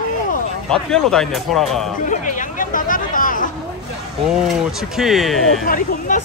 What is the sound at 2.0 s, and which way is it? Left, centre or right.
Chatter, left.